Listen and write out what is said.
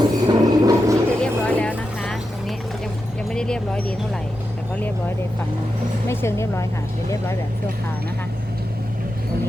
นี่คือเรียบร้อยแล้วนะคะ ตรงนี้ยังไม่ได้เรียบร้อยดีเท่าไหร่ แต่ก็เรียบร้อยในฝั่งนึงไม่เชิงเรียบร้อยค่ะ เป็นเรียบร้อยแบบชั่วคราวนะคะ ตรงนี้